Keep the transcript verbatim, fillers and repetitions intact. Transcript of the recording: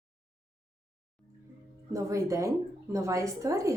Новий день, нова історія.